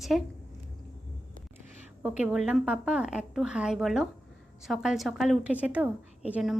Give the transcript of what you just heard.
ওকে বললাম, পাপা একটু হাই বলো, সকাল সকাল উঠেছে তো এই জন্য।